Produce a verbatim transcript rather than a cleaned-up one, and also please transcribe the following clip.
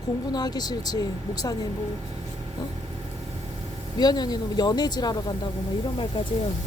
공부나 하기 싫지. 목사님 뭐 어? 미연이 언니는 뭐 연애질하러 간다고 막 이런 말까지 해요.